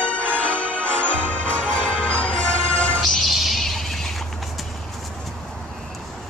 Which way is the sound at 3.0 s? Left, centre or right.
Centre.